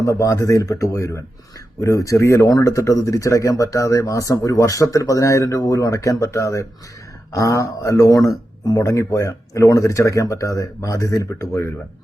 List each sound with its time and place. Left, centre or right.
0.0 s speech: left